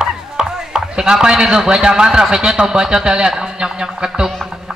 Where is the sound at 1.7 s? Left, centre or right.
Right.